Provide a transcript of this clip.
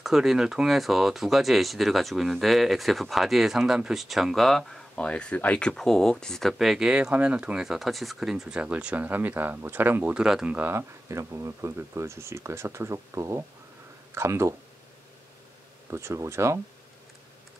스크린을 통해서 두 가지 LCD를 가지고 있는데 XF body의 상단 표시창과 IQ4 디지털 백의 화면을 통해서 터치스크린 조작을 지원을 합니다. 뭐 촬영 모드라든가 이런 부분을 보여줄 수 있고요. 셔터 속도, 감도, 노출 보정,